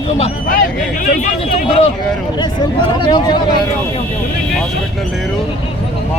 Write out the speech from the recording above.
అలాగే అమ్మగారు హాస్పిటల్లో లేరు. మా